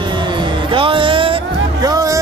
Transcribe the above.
Go ahead. Go ahead.